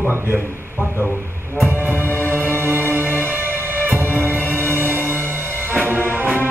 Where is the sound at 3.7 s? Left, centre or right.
Right.